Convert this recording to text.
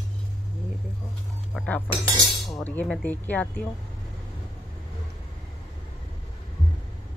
ये देखो फटाफट से, और ये मैं दे के आती हूँ।